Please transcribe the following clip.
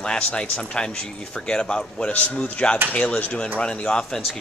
Last night, sometimes you forget about what a smooth job Kayla's doing running the offense because